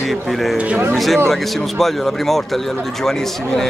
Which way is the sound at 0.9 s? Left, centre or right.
Centre.